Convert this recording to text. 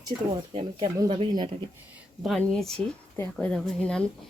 তোমাদেরকে আমি কেমনভাবে হিনাটাকে বানিয়েছি। দেখো দেখো, হিনা আমি।